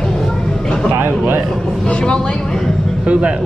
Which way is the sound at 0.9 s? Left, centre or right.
Right.